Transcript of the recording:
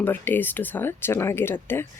Taste ಸಹ ಚೆನ್ನಾಗಿರುತ್ತೆ.